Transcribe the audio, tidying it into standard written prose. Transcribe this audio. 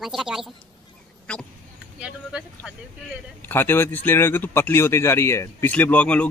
वंशिका तिवारी से। यार तुम मेरे को ऐसे खाते हुए क्यों ले रहे हैं? खाते हुए इसलिए रहे हो कि तू पतली होते जा रही है। पिछले ब्लॉग में लोग।